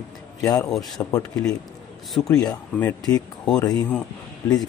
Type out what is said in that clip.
प्यार और सपोर्ट के लिए शुक्रिया। मैं ठीक हो रही हूँ, प्लीज़।